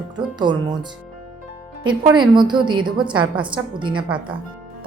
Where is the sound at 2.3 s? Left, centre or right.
Centre.